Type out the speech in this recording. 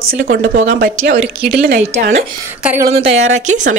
കൊണ്ടുപോകാൻ പറ്റിയ ഒരു കിടിലൻ ഐറ്റമാണ്. കറികളൊന്നും തയ്യാറാക്കി സമയം.